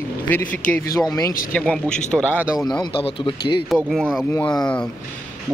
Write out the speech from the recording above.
Verifiquei visualmente se tinha alguma bucha estourada ou não, tava tudo ok. Alguma